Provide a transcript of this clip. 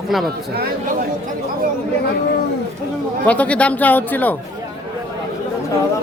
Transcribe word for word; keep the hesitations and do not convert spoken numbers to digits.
না বাচ্চা। কত কি দাম চাওয়া হচ্ছিল?